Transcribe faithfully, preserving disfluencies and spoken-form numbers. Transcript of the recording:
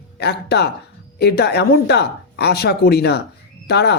একটা এটা এমনটা আশা করি না। তারা।